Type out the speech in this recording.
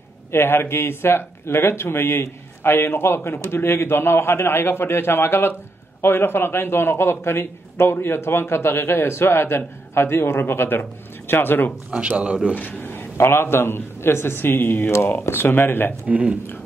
Ee Hargeysa laga tumayey ayaynu qodobkani ku dul eegi doonaa. Waxaa dhinaca iga fadhiya Jaamac Galad oo ila falanqeyn doona qodobkani dhowr iyo tobanka daqiiqo ee soo aadan, haddii uu Rabi qadaro. Jaamac, soo dhow. Maasha Allah, dhow. Colaadan SSC iyo Somaliland.